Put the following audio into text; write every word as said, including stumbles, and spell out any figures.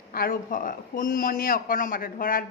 আৰু সোণমণিয়ে অকণো মাতে ধৰাত।